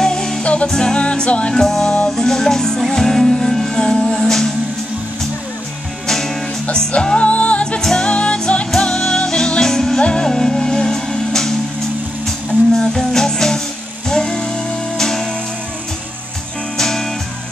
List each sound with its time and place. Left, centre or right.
0.0 s music: centre
0.4 s music: left
1.5 s music: centre
6.0 s music: centre; by 7.8 s left
7.8 s music: centre
8.1 s music: left
16.7 s music: centre